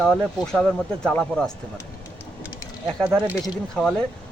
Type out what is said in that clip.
তাহলে প্রস্রাবের মধ্যে জ্বালা পড়া আসতে পারে। একাধারে বেশি দিন খাওয়ালে।